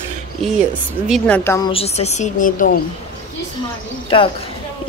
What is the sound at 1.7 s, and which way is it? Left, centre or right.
Speech, left.